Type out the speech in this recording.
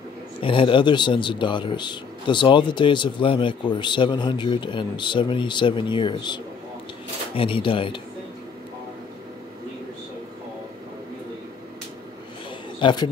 And had other sons and daughters. Thus all the days of Lamech were 777 years, and he died. After